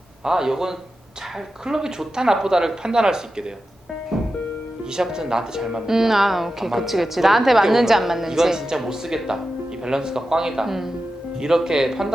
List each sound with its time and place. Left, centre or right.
0.3 s a woman's voice: centre
4.1 s music: centre
5.1 s a woman's voice: centre